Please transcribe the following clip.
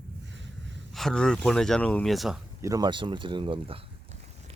하루를 보내자는 의미에서 이런 말씀을 드리는 겁니다.